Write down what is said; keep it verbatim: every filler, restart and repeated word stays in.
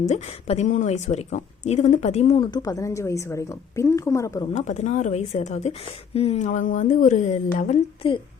வந்து பதிமூணு வயசு வரைக்கும். இது வந்து பதிமூணு டு பதினஞ்சு வயசு வரைக்கும். பின் குமார பருவம்னா பதினாறு வயசு, அதாவது அவங்க வந்து ஒரு லெவன்த்து.